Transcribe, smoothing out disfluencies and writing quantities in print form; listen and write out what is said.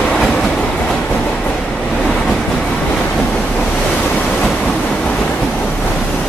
(no speech)